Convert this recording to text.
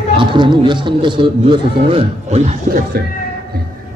앞으로는 우리가 선거 무효 소송을 거의 할 수가 없어요. 네.